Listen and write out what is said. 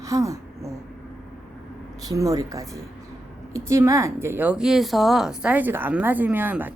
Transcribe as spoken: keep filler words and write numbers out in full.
항아, 뭐 긴 머리까지 있지만 이제 여기에서 사이즈가 안 맞으면.